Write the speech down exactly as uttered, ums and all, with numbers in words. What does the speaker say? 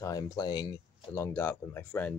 Time playing The Long Dark with my friend.